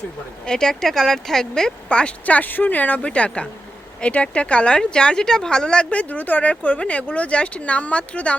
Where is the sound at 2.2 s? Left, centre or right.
Left.